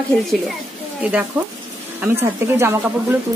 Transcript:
খেলছিল। এই দেখো, আমি ছাদ থেকে জামা কাপড়গুলো তুলে।